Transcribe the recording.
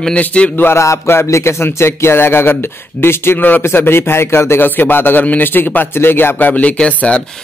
Ministry द्वारा आपका application check किया जाएगा। अगर district nodal officer verify कर देगा, उसके बाद अगर मिनिस्ट्री के पास चले गया आपका एप्लीकेशन,